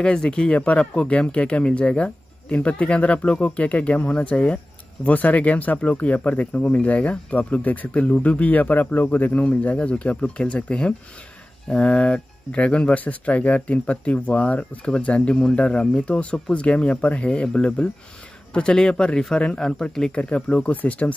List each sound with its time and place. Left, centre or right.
0.0 s speech: centre
20.7 s speech: left